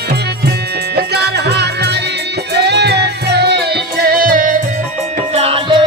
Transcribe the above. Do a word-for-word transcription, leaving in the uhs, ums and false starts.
যার হারাইছে সেই সে জানে।